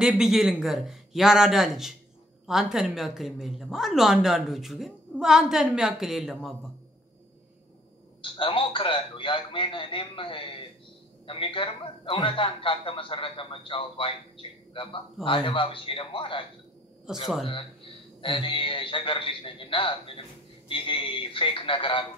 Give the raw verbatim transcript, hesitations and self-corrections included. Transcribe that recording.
እንዴት ብዬ ልንገር? የአራዳ ልጅ አንተን የሚያክልም የለም አሉ አንዳንዶቹ፣ ግን አንተን የሚያክል የለም አባ። እሞክራለሁ የአቅሜን። እኔም የሚገርም እውነታን ካልተመሰረተ መጫወቱ አይመቸኝም። ገባ? አደባብሼ ደግሞ አላውቅም። እሷ እኔ የሸገር ልጅ ነኝ እና ምንም ይሄ fake ነገር አሉ።